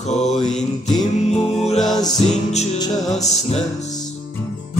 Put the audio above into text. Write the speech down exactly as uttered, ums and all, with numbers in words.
Քո ինտիմ մուրազին չհասնես։